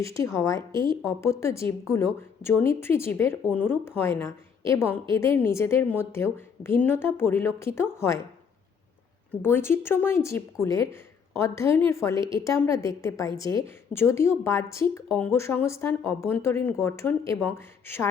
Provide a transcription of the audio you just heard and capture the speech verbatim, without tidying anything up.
সৃষ্টি হওয়ায় এই অপত্য জীবগুলো জনিত্রী জীবের অনুরূপ হয় না এবং এদের নিজেদের মধ্যেও ভিন্নতা পরিলক্ষিত হয়। বৈচিত্র্যময় জীবকুলের অধ্যয়নের ফলে এটা আমরা দেখতে পাই যে যদিও বাহ্যিক অঙ্গসংস্থান, অভ্যন্তরীণ গঠন এবং।